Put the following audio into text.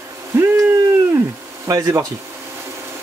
Allez, c'est parti.